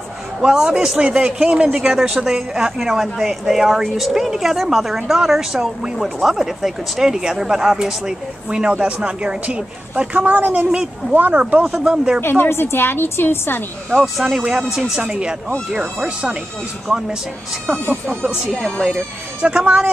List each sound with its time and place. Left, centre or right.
0.4 s a woman's voice: centre
6.2 s speech: centre
10.1 s a woman's voice: right
11.3 s speech: right
12.2 s a woman's voice: left
13.8 s a woman's voice: centre
15.0 s speech: centre
18.6 s a woman's voice: centre
19.4 s speech: right